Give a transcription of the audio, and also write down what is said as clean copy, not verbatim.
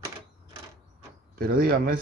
Pero dígame.